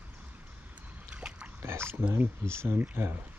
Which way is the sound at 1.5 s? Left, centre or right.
Right.